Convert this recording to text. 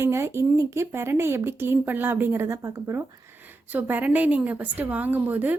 இன்றைக்கி பிரண்டை எப்படி க்ளீன் பண்ணலாம் அப்படிங்கிறத பார்க்க போகிறோம். ஸோ பிரண்டை நீங்கள் ஃபஸ்ட்டு வாங்கும்போது